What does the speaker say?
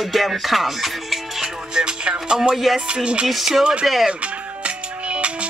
Them camp. Omo, yes, Cindy, show them.